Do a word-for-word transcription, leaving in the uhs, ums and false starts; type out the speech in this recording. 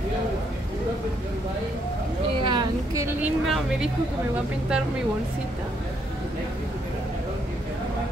Vean, qué linda. Me dijo que me va a pintar mi bolsita.